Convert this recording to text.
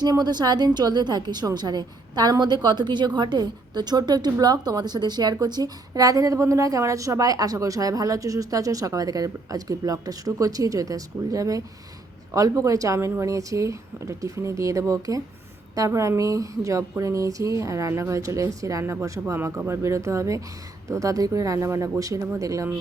মতো সারাদিন চলতে থাকে সংসারে, তার মধ্যে কত কিছু ঘটে। তো ছোট্ট একটি ব্লগ তোমাদের সাথে শেয়ার করছি। রাধে রাধে বন্ধুরা, কেমন আছো সবাই? আশা করি সবাই ভালো আছো, সুস্থ আছো। সকাল থেকে আজকে ব্লগটা শুরু করছি। জয়িতা স্কুল যাবে, অল্প করে চাউমিন বানিয়েছি, ওটা টিফিনে দিয়ে দেবো ওকে। তারপর আমি জব করে নিয়েছি আর রান্নাঘরে চলে এসেছি। রান্না বসাবো, আমাকে আবার বেরোতে হবে, তো তাড়াতাড়ি করে রান্না বান্না বসিয়ে নেবো। দেখলাম।